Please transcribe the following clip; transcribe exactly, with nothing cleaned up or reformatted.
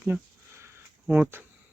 От.